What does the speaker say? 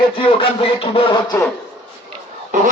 গেছি, ওখান থেকে কি বের হচ্ছে।